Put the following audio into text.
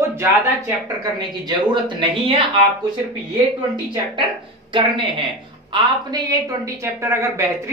ज्यादा चैप्टर करने की जरूरत नहीं है, आपको सिर्फ ये 20 चैप्टर करने हैं। आपने ये 20 चैप्टर अगर बेहतरीन